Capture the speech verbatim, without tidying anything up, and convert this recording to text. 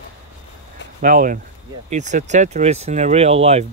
Melvin, Yeah. It's a Tetris in a real life.